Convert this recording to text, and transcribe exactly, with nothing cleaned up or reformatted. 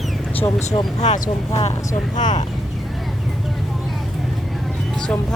ชมชมผ้าชมผ้าชมผ้า ชมผ้า.